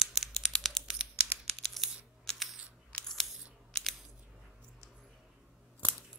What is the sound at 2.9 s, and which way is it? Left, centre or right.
Scissors, centre.